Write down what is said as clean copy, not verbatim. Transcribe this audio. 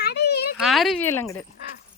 அருவியெல்லாம் கிடையாது.